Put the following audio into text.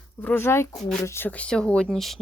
Врожай курочок сьогоднішній.